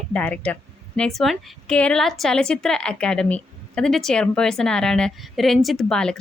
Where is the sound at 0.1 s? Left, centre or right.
Centre.